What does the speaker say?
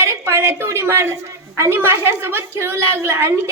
Direct पाण्यात उडी मारला आणि माशांसोबत खेळू लागला आणि.